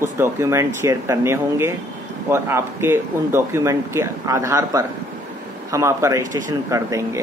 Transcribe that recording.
कुछ document share करने होंगे और आपके उन डॉक्यूमेंट के आधार पर हम आपका रजिस्ट्रेशन कर देंगे।